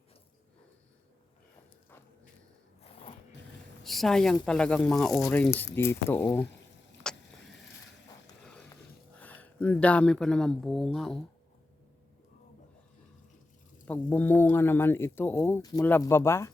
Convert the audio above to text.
Sayang talagang mga orange dito, oh. Ang dami pa naman bunga, oh. Pag bumunga naman ito, oh, mula baba.